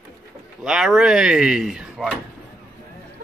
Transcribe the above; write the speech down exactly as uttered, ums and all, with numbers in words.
Larry! Right.